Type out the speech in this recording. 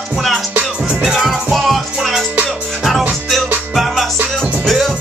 When I step, nigga, I march when I step. I don't step by myself. Yeah.